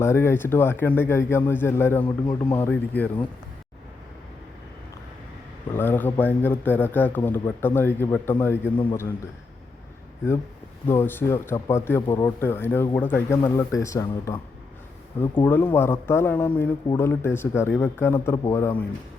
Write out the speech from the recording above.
പിള്ളേർ കഴിച്ചിട്ട് ബാക്കിയുണ്ടെങ്കിൽ കഴിക്കാമെന്ന് വെച്ചാൽ എല്ലാവരും അങ്ങോട്ടും ഇങ്ങോട്ടും മാറിയിരിക്കുകയായിരുന്നു. പിള്ളേരൊക്കെ ഭയങ്കര തിരക്കാക്കുന്നുണ്ട്, പെട്ടെന്ന് കഴിക്കും പെട്ടെന്ന് കഴിക്കുമെന്നും പറഞ്ഞിട്ട്. ഇത് ദോശയോ ചപ്പാത്തിയോ പൊറോട്ടയോ അതിന്റെ കൂടെ കഴിക്കാൻ നല്ല ടേസ്റ്റാണ് കേട്ടോ. അത് കൂടുതലും വറുത്താലാണ് ആ മീൻ കൂടുതൽ ടേസ്റ്റ്. കറി വെക്കാൻ അത്ര പോരാ മീൻ.